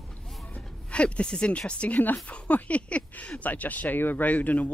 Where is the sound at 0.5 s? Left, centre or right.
Left.